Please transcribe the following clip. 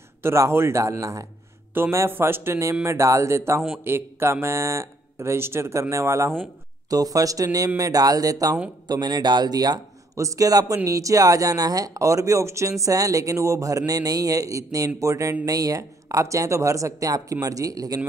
तो राहुल डालना है। तो मैं फर्स्ट नेम में डाल देता हूँ, एक का मैं रजिस्टर करने वाला हूँ तो फर्स्ट नेम में डाल देता हूँ। तो मैंने डाल दिया। उसके बाद आपको नीचे आ जाना है, और भी ऑप्शंस हैं लेकिन वो भरने नहीं है, इतने इम्पोर्टेंट नहीं है, आप चाहें तो भर सकते हैं, आपकी मर्जी, लेकिन मैं